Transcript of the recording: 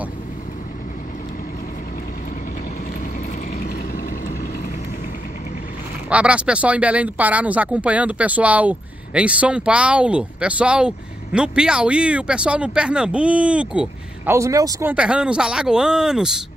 Um abraço, pessoal em Belém do Pará nos acompanhando, pessoal em São Paulo, pessoal no Piauí, o pessoal no Pernambuco, aos meus conterrâneos alagoanos.